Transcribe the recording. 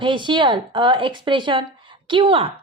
Facial expression किंवा.